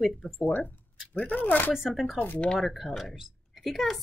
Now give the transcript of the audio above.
With before. We're going to work with something called watercolors. Have you guys